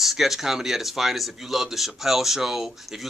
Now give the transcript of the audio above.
Sketch comedy at its finest. If you love the Chappelle Show, if you